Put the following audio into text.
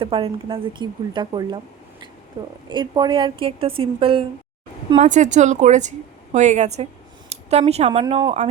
পারেন কিনা যে কী ভুলটা করলাম। তো এরপরে আর কি একটা সিম্পল মাছের ঝোল করেছি, হয়ে গেছে। তো আমি সামান্য।